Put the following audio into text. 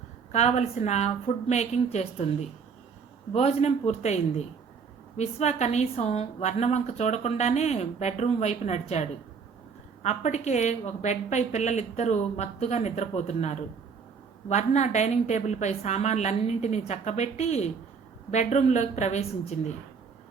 కావలసిన food making చేస్తుంది. భోజనం పూర్తయింది. విశ్వ కనీసం వర్ణవంక చూడకుండానే బెడ్రూమ్ వైపు నడిచాడు. అప్పటికే ఒక బెడ్పై పిల్లలిద్దరూ మత్తుగా నిద్రపోతున్నారు. వర్ణ డైనింగ్ టేబుల్పై సామాన్లన్నింటినీ చక్కబెట్టి బెడ్రూమ్లోకి ప్రవేశించింది.